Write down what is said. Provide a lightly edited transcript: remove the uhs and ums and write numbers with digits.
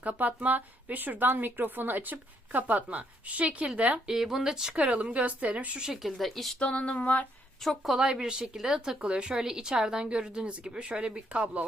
Kapatma ve şuradan mikrofonu açıp kapatma. Şu şekilde bunu da çıkaralım, gösterelim. Şu şekilde iç donanım var. Çok kolay bir şekilde de takılıyor. Şöyle içeriden gördüğünüz gibi şöyle bir kablo.